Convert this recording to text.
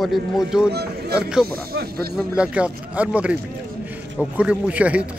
وللمدن الكبرى بالمملكة المغربية. وكل مشاهد.